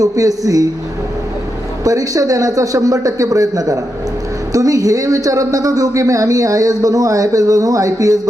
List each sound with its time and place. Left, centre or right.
0.0 s speech: right
1.8 s speech: right